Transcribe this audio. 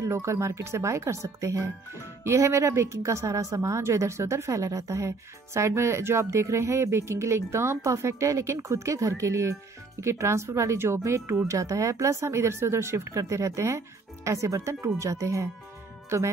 Local market से bye कर सकते हैं। यह है मेरा बेकिंग का सारा सामान जो इधर से उधर फैला रहता है। साइड में जो आप देख रहे हैं ये बेकिंग के लिए एकदम परफेक्ट है, लेकिन खुद के घर के लिए, क्योंकि ट्रांसफर वाली जॉब में ये टूट जाता है, प्लस हम इधर से उधर शिफ्ट करते रहते हैं, ऐसे बर्तन टूट जाते हैं। तो मैं